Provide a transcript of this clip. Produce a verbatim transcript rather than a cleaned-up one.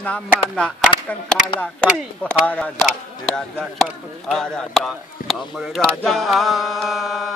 না মানা আকান খালা রাজা রাজা সব রাজা আমার রাজা।